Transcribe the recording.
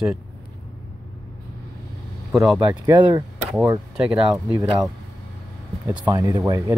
It, put it all back together, or take it out, leave it out. It's fine either way. It